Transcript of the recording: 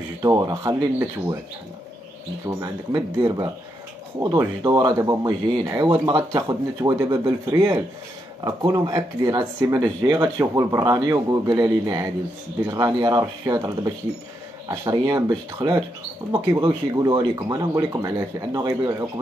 الجدوره، خلي النتوات، النتوه ما عندك ما دير بها، خذوا الجدوره. دابا هما جايين، عوض ما غتاخذ نتوه دابا ب1000 ريال، كونوا مأكدين هاد السيمانة الجاية غتشوفوا البرانيه وقول قال لينا عادل البرانيه راه رشات، راه دابا شي 10 أيام باش دخلات، وما كيبغيوش يقولوها لكم. أنا نقول لكم علاش، لأنه غيبيعوكم.